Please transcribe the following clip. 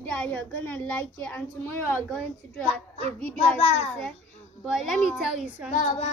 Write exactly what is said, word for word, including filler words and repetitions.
That you're gonna like it, and tomorrow I'm going to do a, a video as she said. But let me tell you something.